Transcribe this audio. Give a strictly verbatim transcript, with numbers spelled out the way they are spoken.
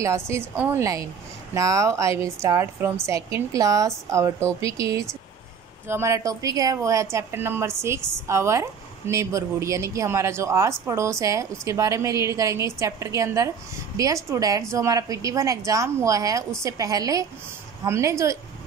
Classes online. Now I will start from second class. Our topic is, जो हमारा topic है वो है chapter number six, our neighbourhood, यानी कि हमारा जो आस पड़ोस है उसके बारे में रीड करेंगे इस चैप्टर के अंदर। डियर स्टूडेंट्स, जो हमारा P T one exam हुआ है उससे पहले हमने जो